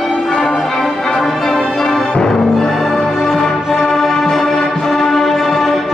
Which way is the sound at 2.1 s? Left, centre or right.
Left.